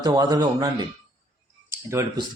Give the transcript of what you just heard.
వాదులుగా ఉండండి. ఇటువంటి పుస్తకం.